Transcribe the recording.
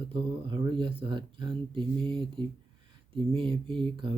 Ariyasaccanti me bhikkhave.